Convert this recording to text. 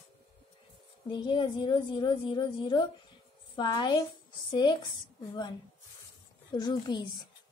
देखिएगा 0000561 रुपीज़।